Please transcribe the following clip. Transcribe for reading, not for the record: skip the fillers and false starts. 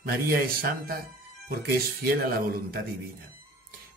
María es santa porque es fiel a la voluntad divina.